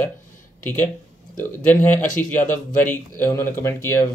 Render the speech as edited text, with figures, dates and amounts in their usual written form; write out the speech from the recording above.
है, ठीक है। तो then है आशीष यादव, वेरी, उन्होंने कमेंट किया।